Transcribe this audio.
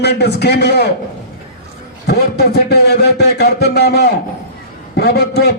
Scheme లో fourth city ఏదైతే కడుతున్నామో ప్రభుత్వ.